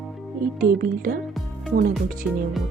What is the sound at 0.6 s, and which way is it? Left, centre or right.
A woman's voice, right.